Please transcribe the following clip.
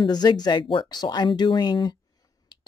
The zigzag work. So I'm doing